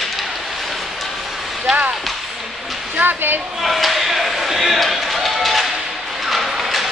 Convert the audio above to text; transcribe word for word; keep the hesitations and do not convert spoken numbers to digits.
Good job. Good job, babe.